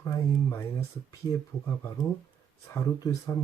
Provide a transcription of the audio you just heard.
마이너스 PF가 바로 4루트 3.